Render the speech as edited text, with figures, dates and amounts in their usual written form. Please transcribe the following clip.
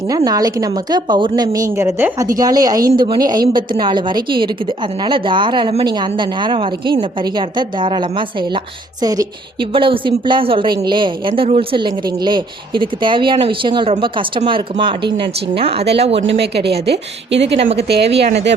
நாளைக்கு நமக்கு பௌர்ணமிங்கிறது அதிகாலை 5:54 வரைக்கும் இருக்குது. அதனால் தாராளமாக நீங்கள் அந்த நேரம் வரைக்கும் இந்த பரிகாரத்தை தாராளமாக செய்யலாம். சரி, இவ்வளவு சிம்பிளாக சொல்கிறீங்களே, எந்த ரூல்ஸும் இல்லைங்கிறீங்களே, இதுக்கு தேவையான விஷயங்கள் ரொம்ப கஷ்டமாக இருக்குமா அப்படின்னு நினச்சிங்கன்னா அதெல்லாம் ஒன்றுமே கிடையாது. இதுக்கு நமக்கு தேவையானது.